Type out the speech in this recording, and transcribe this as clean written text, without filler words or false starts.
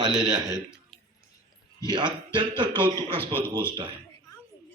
आलेले आहेत. ही अत्यंत कौतुकास्पद गोष्ट आहे.